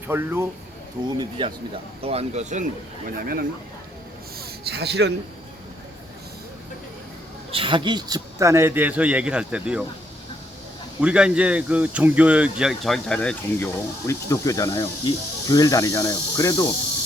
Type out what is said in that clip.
별로 도움이 되지 않습니다. 더한 것은 뭐냐면은 사실은 자기 집단에 대해서 얘기를 할 때도요. 우리가 이제 그 종교잖아요. 종교. 우리 기독교잖아요. 이 교회를 다니잖아요. 그래도